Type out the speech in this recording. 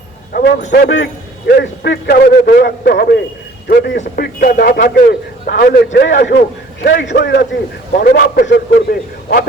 এবং শ্রমিক, এই স্পিডকে আমাদের ধরে রাখতে হবে। যদি স্পিডটা না থাকে তাহলে যেই আসুক সেই স্বৈরাচারী মনোভাব পোষণ করবে।